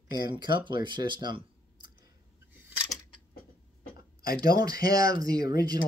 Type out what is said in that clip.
and coupler system. I don't have the original